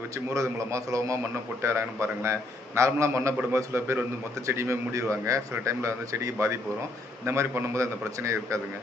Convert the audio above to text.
வச்சு மூடுறது மூலமாக சுலபமாக மண்ணை போட்டு வராங்கன்னு பாருங்களேன். நார்மலாக மண்ணை போடும்போது சில பேர் வந்து மொத்த செடியுமே மூடிடுவாங்க. சில டைமில் வந்து செடிக்கு பாதிப்பு வரும். இந்த மாதிரி பண்ணும்போது அந்த பிரச்சனையே இருக்காதுங்க.